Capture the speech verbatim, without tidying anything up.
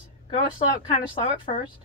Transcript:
Go slow, kind of slow at first.